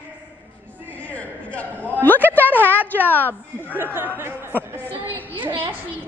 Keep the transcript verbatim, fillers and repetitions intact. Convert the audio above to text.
Look at that hat job. Sir, you're ashy.